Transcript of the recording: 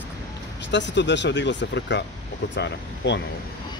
Šta se to dešava, digla se frka oko cara? Ponovo.